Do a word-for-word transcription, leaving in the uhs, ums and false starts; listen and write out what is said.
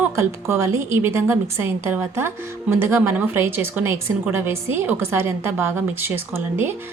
కలుపుకోవాలి. ఈ విధంగా మిక్స్ అయిన తర్వాత ముందుగా మనము ఫ్రై చేసుకున్న ఎగ్స్ని కూడా వేసి ఒకసారి అంతా బాగా మిక్స్ చేసుకోవాలండి.